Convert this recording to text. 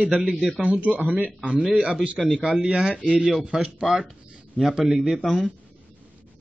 इधर लिख देता हूं जो हमने अब इसका निकाल लिया है area of first part, यहाँ पर लिख देता हूं।